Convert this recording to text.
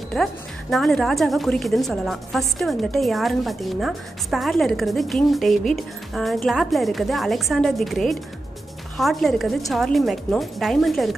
நாலு ராஜாவை குறிக்குதுன்னு சொல்லலாம். ஃபஸ்ட்டு வந்துட்டு யாருன்னு பார்த்தீங்கன்னா, ஸ்பேரில் இருக்கிறது கிங் டேவிட், கிளாப்பில் இருக்கிறது Alexander the great, ஹார்ட்டில் இருக்கிறது சார்லி மெக்னோ, டைமண்டில் இருக்கிறது.